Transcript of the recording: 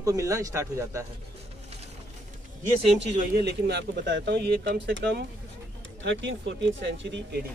को मिलना स्टार्ट हो जाता है। ये सेम चीज़ वही है, लेकिन मैं आपको बता देता हूँ ये कम से कम 13-14 सेंचुरी AD।